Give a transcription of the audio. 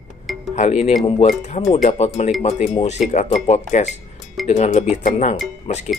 Hal ini membuat kamu dapat menikmati musik atau podcast dengan lebih tenang meski.